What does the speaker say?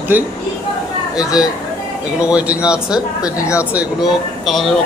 এই যে এগুলো ওয়েটিং আছে, পেন্টিং আছে, এগুলো কালারের।